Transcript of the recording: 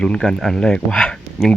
ลุ้นกันอันแรกว่ายัง